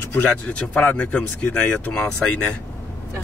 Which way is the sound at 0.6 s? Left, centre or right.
Centre.